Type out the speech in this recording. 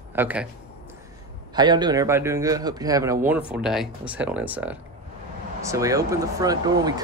Okay. How y'all doing? Everybody doing good? Hope you're having a wonderful day. Let's head on inside. So we open the front door, we